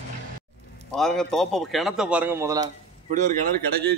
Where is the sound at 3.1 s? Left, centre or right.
Right.